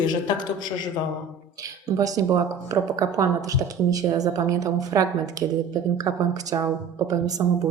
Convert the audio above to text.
Że tak to przeżywała. No właśnie, bo a propos kapłana, też taki mi się zapamiętał fragment, kiedy pewien kapłan chciał popełnić samobójstwo.